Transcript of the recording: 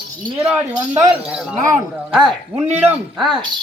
நீராடி வந்தால் நான் உன்னிடம்.